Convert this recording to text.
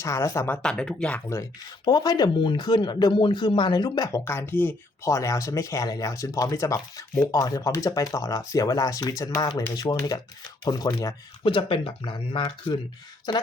ช้าแล้วสามารถตัดได้ทุกอย่างเลย เพราะว่าไพ่ The Moon ขึ้น The Moon คือมาในรูปแบบของการที่พอแล้วฉันไม่แคร์อะไรแล้ว ฉันพร้อมที่จะแบบ move on ฉันพร้อมที่จะไปต่อแล้ว เสียเวลาชีวิตฉันมากเลยในช่วงนี้กับคนคนนี้คุณจะเป็นแบบนั้นมากขึ้นฉะนั้น